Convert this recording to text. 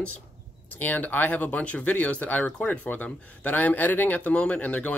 And I have a bunch of videos that I recorded for them that I am editing at the moment, and they're going